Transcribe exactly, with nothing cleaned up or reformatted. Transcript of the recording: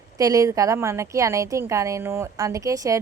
తెలియదు కదా మనకి అని అయితే ఇంకా నేను అందుకే షేర్.